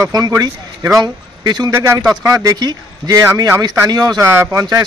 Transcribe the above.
Phone করি এবং পেছন থেকে আমি তৎক্ষণাৎ দেখি যে আমি স্থানীয় পঞ্চায়েত।